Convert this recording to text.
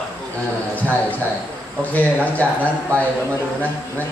ใช่ใช่โอเคหลังจากนั้นไปเรามาดูนะเห็นไหม